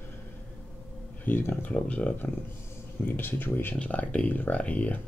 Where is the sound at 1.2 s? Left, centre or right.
Left.